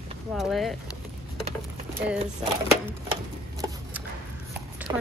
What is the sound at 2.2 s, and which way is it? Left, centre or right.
Speech, centre.